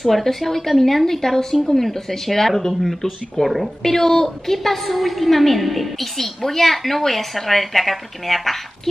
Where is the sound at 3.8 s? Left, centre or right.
Centre.